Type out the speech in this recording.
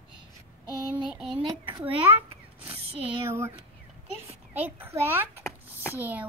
In a crack shell. This a crack shell.